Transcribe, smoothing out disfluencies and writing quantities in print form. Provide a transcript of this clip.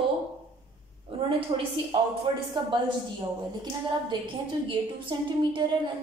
तो उन्होंने थोड़ी सी आउटवर्ड इसका बल्ज दिया हुआ है, लेकिन अगर आप देखें तो ये 2 सेंटीमीटर है।